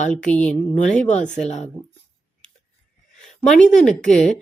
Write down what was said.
வாழ்க்கையின் நுழைவாசலாகும். மனிதனுக்கு